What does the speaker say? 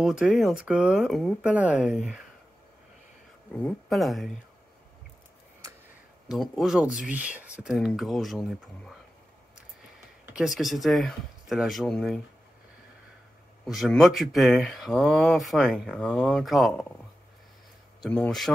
Beauté, en tout cas. Oupalai. Oupalai. Donc aujourd'hui, c'était une grosse journée pour moi. Qu'est-ce que c'était? C'était la journée où je m'occupais, enfin, encore, de mon champ.